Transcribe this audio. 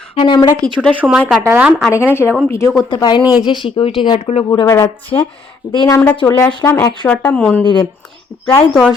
এখানে আমরা কিছুটা সময় কাটালাম, আর এখানে সেরকম ভিডিও করতে পারিনি, এই যে সিকিউরিটি গার্ডগুলো ঘুরে বেড়াচ্ছে। দেন আমরা চলে আসলাম 108টা মন্দিরে। প্রায় 10